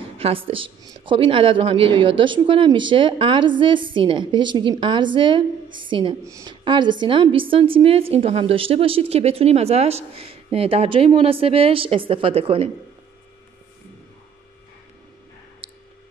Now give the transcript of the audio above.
هستش. خب این عدد رو هم یه جا یادداشت می‌کنم، می‌شه عرض سینه، بهش می‌گیم عرض سینه. عرض سینه هم 20 سانتی متر، این رو هم داشته باشید که بتونیم ازش در جای مناسبش استفاده کنیم.